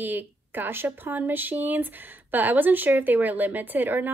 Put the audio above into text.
Gashapon machines, but I wasn't sure if they were limited or not.